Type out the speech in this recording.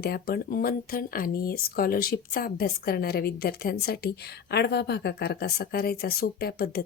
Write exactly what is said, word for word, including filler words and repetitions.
आपण मंथन आणि स्कॉलरशिपचा अभ्यास करणाऱ्या विद्यार्थ्यांसाठी आडवा भागाकार कसा करायचा सोप्या पद्धतीने.